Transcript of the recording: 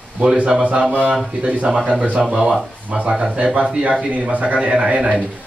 Boleh sama-sama kita bisa makan bersama, bawa masakan. Saya pasti yakin ini masakannya enak-enak ini.